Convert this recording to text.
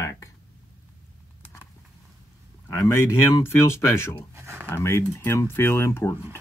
I made him feel special. I made him feel important.